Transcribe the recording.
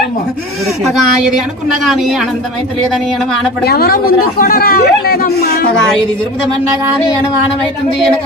అగా ఇది అనుకున్నా గానీ ఆనందమైతే లేదని అనుమానపడ ఎవరు ముందుకు కూడా రావట్లేదమ్మా. అగా ఇది జరుపుదామన్నా గానీ అనుమానమైతుంది.